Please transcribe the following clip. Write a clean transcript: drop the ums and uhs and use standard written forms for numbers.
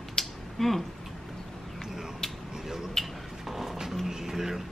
You know, get a little bougie here.